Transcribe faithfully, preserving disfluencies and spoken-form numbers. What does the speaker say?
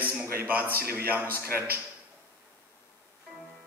Smo ga i bacili u jamu s krečom.